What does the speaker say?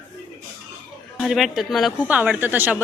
भारी वाटतात, मला खूप आवडतात अशा.